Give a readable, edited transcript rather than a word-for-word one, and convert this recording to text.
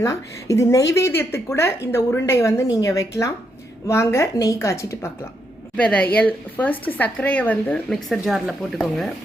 இது நெய்வேத்தியத்துக்கு கூட இந்த உருண்டை வந்து நீங்கள் வைக்கலாம். வாங்க நெய் காய்ச்சிட்டு பார்க்கலாம். இப்போ இதை ஃபர்ஸ்ட்டு சர்க்கரையை வந்து மிக்சர் ஜாரில் போட்டுக்கோங்க.